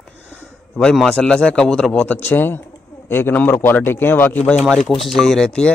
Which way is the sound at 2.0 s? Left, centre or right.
Left.